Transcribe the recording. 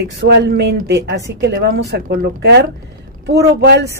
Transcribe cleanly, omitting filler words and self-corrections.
Sexualmente, así que le vamos a colocar puro bálsamo.